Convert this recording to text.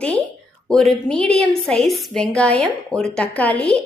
ஒரு medium size வெங்காயம், ஒரு தக்காளி.